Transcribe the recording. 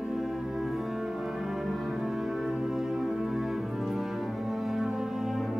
(no speech)